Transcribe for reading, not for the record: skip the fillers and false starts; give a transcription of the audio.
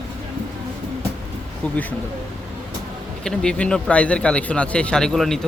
খুবই সুন্দর। এখানে বিভিন্ন প্রাইজের কালেকশন আছে। এই শাড়িগুলো নিতে।